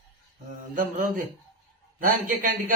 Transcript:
दम राहू दे. धान के कांडी.